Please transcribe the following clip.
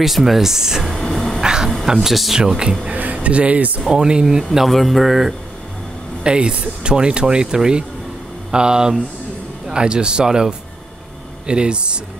Christmas. I'm just joking. Today is only November 8th, 2023. I just thought of it is.